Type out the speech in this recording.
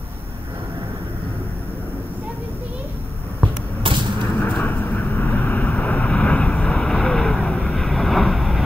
17.